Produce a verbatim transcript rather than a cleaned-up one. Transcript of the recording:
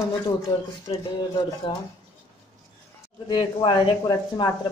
ഒന്ന് തൂത്ത് കൊടുത്ത് സ്പ്രെഡ് ചെയ്ത് കൊടുക്കാം. ഇതിലേക്ക് വളരെ കുറച്ച് മാത്രം.